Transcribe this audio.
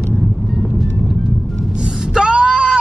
Stop!